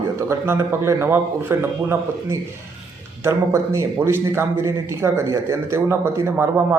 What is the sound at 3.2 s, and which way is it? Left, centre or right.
A man's voice, right.